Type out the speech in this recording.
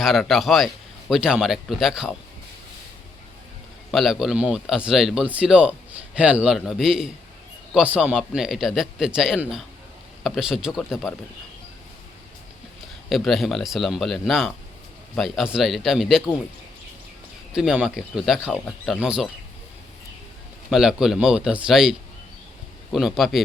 চেহারাটা হয় ওইটা আমার একটু দেখাও। মালাকুল মউত আজরাইল বলছিল, হে আল্লাহর নবী, কসম আপনি এটা দেখতে চাইেন না, আপনি সহ্য করতে পারবেন না। ইব্রাহিম আলাইহিস সালাম বলেন, না ভাই আজরাইল, এটা আমি দেখুই, তুমি আমাকে একটু দেখাও একটা নজর। মালাকুল মউত আজরাইল কোনো পাপী।